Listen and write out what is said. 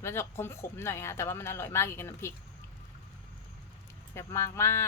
มันจะขมๆหน่อยค่ะแต่ว่ามันอร่อยมากอีกกับน้ำพริก แบบมากมาก